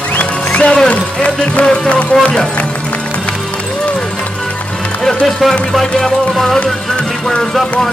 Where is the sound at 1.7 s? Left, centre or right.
Left.